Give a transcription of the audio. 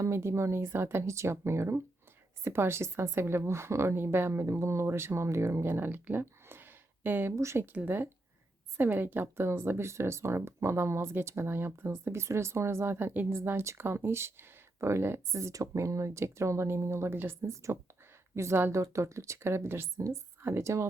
Beğenmediğim örneği zaten hiç yapmıyorum. Sipariş istense bile bu örneği beğenmedim, bununla uğraşamam diyorum genellikle. Bu şekilde severek yaptığınızda bir süre sonra bıkmadan vazgeçmeden yaptığınızda bir süre sonra zaten elinizden çıkan iş böyle sizi çok memnun edecektir. Ondan emin olabilirsiniz. Çok güzel dört dörtlük çıkarabilirsiniz. Sadece